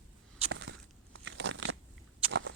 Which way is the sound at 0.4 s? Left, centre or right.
Right.